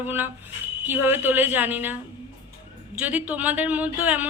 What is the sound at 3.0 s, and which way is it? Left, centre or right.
A man's voice, centre.